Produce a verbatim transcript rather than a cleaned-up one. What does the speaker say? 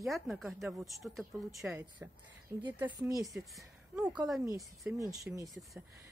Приятно, когда вот что-то получается. Где-то с месяц, ну около месяца, меньше месяца.